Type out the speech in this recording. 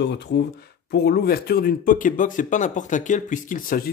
Se retrouve pour l'ouverture d'une Pokébox et pas n'importe laquelle puisqu'il s'agit